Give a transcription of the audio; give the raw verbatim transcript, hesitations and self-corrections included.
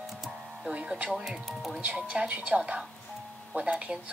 有一个周日，我们全家去教堂。我那天。